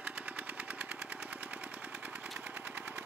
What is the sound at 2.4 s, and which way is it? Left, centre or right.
Machine gun, right.